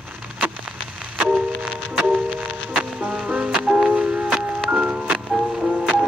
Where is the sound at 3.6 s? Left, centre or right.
Right.